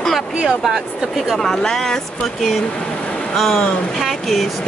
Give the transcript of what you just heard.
My P.O. box to pick up my last fucking package.